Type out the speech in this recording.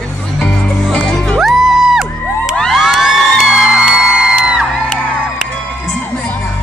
Ez itt megy.